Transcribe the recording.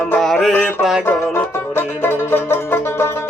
আমারে পাগল করিল।